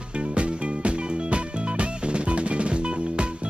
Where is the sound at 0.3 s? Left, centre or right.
Right.